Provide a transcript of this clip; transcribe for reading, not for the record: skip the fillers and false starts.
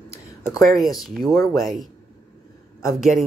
Aquarius, your way of getting